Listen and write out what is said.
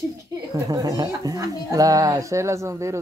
La Shela es un virus.